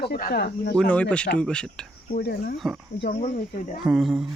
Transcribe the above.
ওই না, ওই পাশেরটা, ওই পাশেরটা। ওইটা না? হ্যাঁ। জঙ্গল হয়েছে ওইটা। হুম হুম।